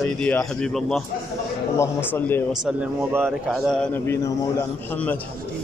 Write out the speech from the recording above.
سيدي يا حبيب الله، اللهم صل وسلم وبارك على نبينا ومولانا محمد.